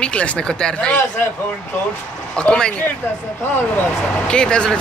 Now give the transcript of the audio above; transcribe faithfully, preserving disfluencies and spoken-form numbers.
Mik lesznek a tervei? Nem ezer forintos. Akkor mennyi? kétezer, háromezer. kétezer.